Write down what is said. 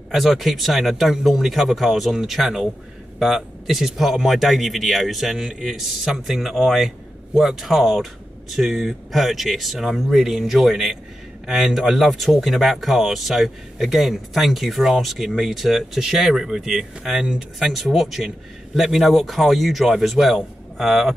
As I keep saying, I don't normally cover cars on the channel, but this is part of my daily videos and it's something that I worked hard to purchase and I'm really enjoying it. And I love talking about cars. So again, thank you for asking me to share it with you, and thanks for watching. Let me know what car you drive as well. I